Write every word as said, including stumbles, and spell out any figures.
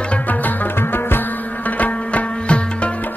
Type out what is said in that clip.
(no speech)